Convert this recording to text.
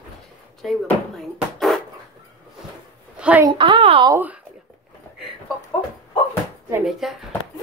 Today we'll be playing ow! Oh. Did I make that?